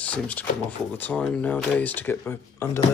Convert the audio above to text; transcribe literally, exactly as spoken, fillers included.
Seems to come off all the time nowadays to get under there.